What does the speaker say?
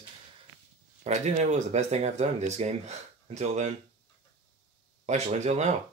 But I do know it was the best thing I've done in this game until then. Well, actually, until now.